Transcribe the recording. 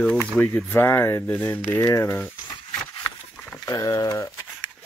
We could find in Indiana.